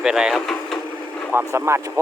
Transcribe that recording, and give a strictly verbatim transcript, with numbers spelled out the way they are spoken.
เป็นไรครับ ความสามารถเฉพาะ